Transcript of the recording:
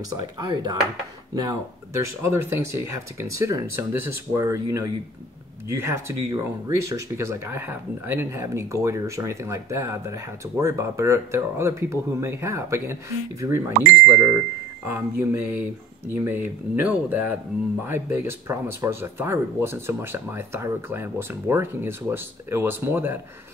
Like iodine. Now, there's other things that you have to consider, and so this is where, you know, you have to do your own research, because like I didn't have any goiters or anything like that that I had to worry about, but there are other people who may have. Again, if you read my newsletter, you may know that my biggest problem as far as the thyroid wasn't so much that my thyroid gland wasn't working, it was more that